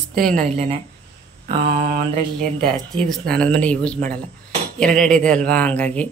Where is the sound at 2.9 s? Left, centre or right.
Centre.